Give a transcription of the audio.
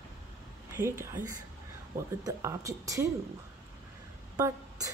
Hey guys, welcome to Object 2. But